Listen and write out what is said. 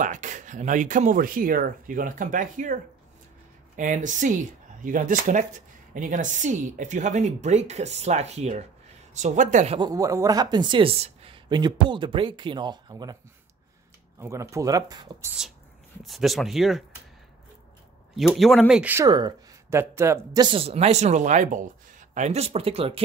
Slack. And now you come over here, you're gonna come back here and see, you're gonna disconnect, and you're gonna see if you have any brake slack here. So what happens is when you pull the brake, you know, I'm gonna pull it up. Oops, it's this one here. You want to make sure that this is nice and reliable. In this particular case,